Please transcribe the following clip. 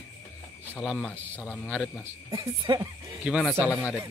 Salam Mas, salam ngarit Mas. Gimana salam ngarit?